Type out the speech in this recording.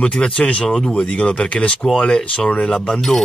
Motivazioni sono due, dicono perché le scuole sono nell'abbandono.